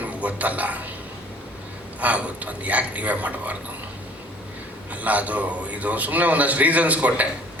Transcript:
ನಿಮ್ಗೆ ಗೊತ್ತಲ್ಲ? ಹಾಂ, ಗೊತ್ತು. ಅದು ಯಾಕೆ ನೀವೇ ಮಾಡಬಾರ್ದು? ಅಲ್ಲ, ಅದು ಇದು ಸುಮ್ಮನೆ ಒಂದಷ್ಟು ರೀಸನ್ಸ್ ಕೊಟ್ಟೆ.